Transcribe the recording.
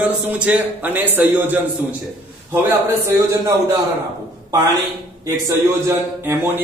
શું છે અને સંયોજન શું છે? હવે આપણે સંયોજનના ઉદાહરણ આપું. પાણી એક સંયોજન, એમોનિયા.